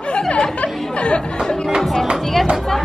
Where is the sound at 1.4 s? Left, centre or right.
Centre.